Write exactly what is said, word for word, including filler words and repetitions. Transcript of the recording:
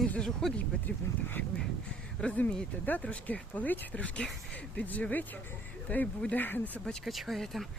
Же ж уход їй потрібен, там, як ви розумієте, да? Трошки полить, трошки підживить, та й буде. Не собачка чхає там.